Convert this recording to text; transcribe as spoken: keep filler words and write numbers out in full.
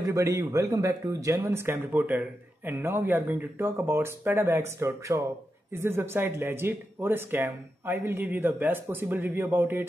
Everybody, welcome back to Genuine Scam Reporter, and now we are going to talk about Spadabags dot shop. Is this website legit or a scam? I will give you the best possible review about it.